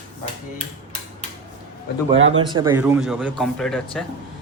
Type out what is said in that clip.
બાકી બધું બરાબર છે ભાઈ. રૂમ જો બધું કમ્પ્લીટ જ છે.